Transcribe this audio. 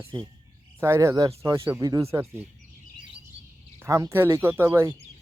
4600 video ছাড়ছি। খামখেয়ালি কথা ভাই।